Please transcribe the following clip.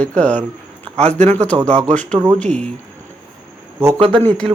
आज दिनांक 14 ऑगस्ट रोजी भोकरदन येथील.